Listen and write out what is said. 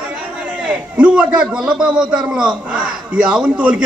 నువ్వు ఒక గొల్లపాము అవతారంలో ఈ ఆవుని తోలికి.